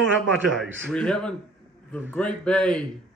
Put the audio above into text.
Don't have much ice. We haven't, the Great Bay.